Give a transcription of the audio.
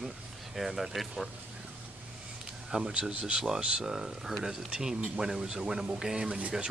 And I paid for it. How much has this loss hurt as a team when it was a winnable game and you guys